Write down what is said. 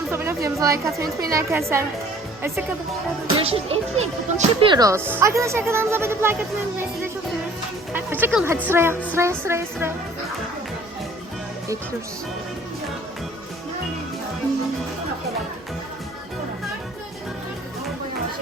Abone olmayı, like atmayı unutmayın arkadaşlar. Hoşçakalın. Görüşürüz. Eflin, kapanış yapıyoruz. Arkadaşlar kanalımıza abone olup like atmayı unutmayın. Sizleri çok seviyoruz. Hoşçakalın. Hadi sıraya, sıraya, sıraya, sıraya. Bekliyoruz.